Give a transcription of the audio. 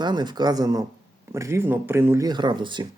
Вказано рівно при 0 градусів.